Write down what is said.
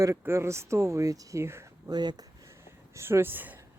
Використовують їх як щось.